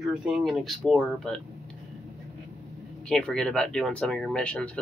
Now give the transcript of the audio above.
Your thing and explore, but can't forget about doing some of your missions, because